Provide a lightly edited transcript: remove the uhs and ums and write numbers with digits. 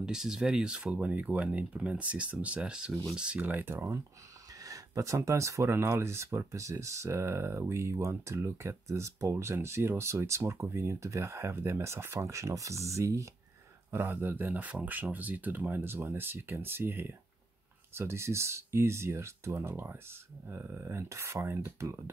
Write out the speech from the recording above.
This is very useful when we go and implement systems, as we will see later on. But sometimes for analysis purposes, we want to look at these poles and zeros, so it's more convenient to have them as a function of z rather than a function of z to the minus 1, as you can see here. So this is easier to analyze and to find the